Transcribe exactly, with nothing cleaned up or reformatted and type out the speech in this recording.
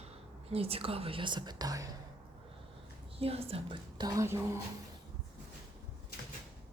Мені цікаво, я запитаю. Я запитаю.